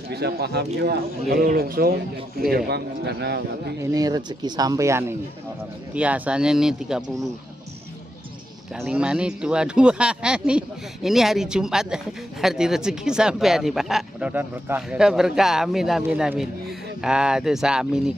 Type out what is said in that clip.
Bisa paham juga. Kalau langsung bang karena tapi ini rezeki sampean ini. Biasanya ini 30. 35 ini 22 ini. Ini hari Jumat, hari rezeki sampean nih, Pak. Mudah-mudahan berkah ya. Berkah, amin amin amin. Ah, itu sami.